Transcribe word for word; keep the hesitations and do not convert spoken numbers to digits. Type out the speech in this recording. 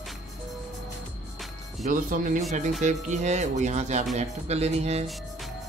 जो दोस्तों हमने new setting save की है वो यहाँ से आपने एक्टिव कर लेनी है।